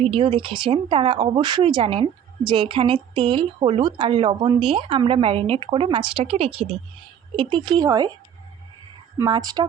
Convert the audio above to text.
Video দেখেছেন তারা অবশ্যই জানেন যে এখানে তেল, হলুদ আর লবণ দিয়ে আমরা ম্যারিনেট করে মাছটাকে রেখে দিই। এতে কি হয়, মাছটা